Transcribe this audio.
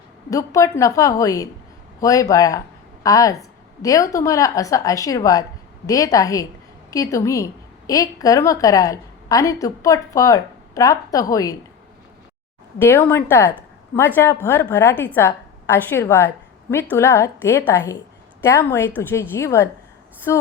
दुप्पट नफा होईल. होय बाळा, आज देव तुम्हाला असा आशीर्वाद देत आहेत की तुम्ही एक कर्म कराल आणि दुप्पट फळ प्राप्त होईल. देव म्हणतात, माझ्या भरभराटीचा आशीर्वाद मी तुला देत आहे, त्यामुळे तुझे जीवन सुख.